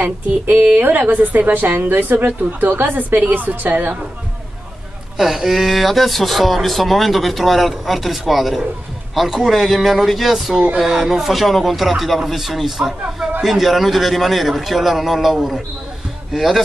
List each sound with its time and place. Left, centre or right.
0.0 s a woman's voice: right
5.1 s speech: centre
9.3 s a man's voice: centre
9.6 s a man's voice: centre